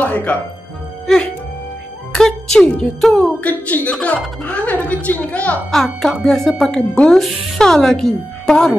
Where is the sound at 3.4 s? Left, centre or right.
Left.